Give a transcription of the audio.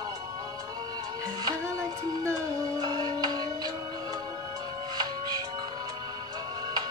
And I like to know.